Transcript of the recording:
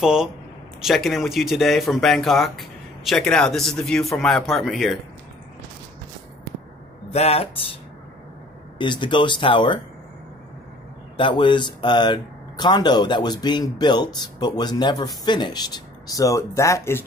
Full, checking in with you today from Bangkok. Check it out. This is the view from my apartment here. That is the Ghost Tower. That was a condo that was being built but was never finished. So that is